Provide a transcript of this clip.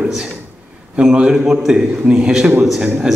পড়েছে এবং নজরে পড়তে উনি হেসে বলছেন, অ্যাজ